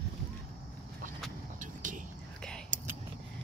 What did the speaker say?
I'll do the key. Okay.